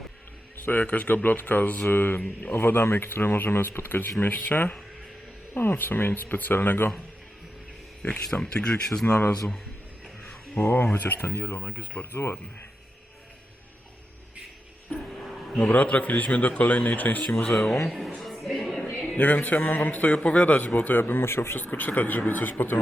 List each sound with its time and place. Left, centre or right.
0.6 s a man's voice: left
8.0 s speech: centre
9.0 s speech: left
10.9 s a man's voice: left
11.3 s speech: left
12.1 s speech: left
15.2 s a sound: centre
15.5 s a man's voice: left
17.4 s speech: centre
18.2 s a sound: centre
19.1 s a man's voice: left